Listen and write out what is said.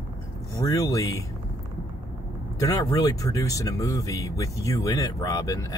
Really, they're not really producing a movie with you in it, Robin.